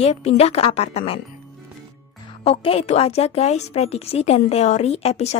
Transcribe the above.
pindah ke apartemen. Oke, itu aja guys prediksi dan teori episode.